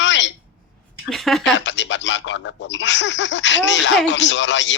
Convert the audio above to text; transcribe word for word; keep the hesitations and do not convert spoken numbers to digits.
อย การปฏิบัติมาก่อนนะผม นี่แหละความสวยรอยยิ้ม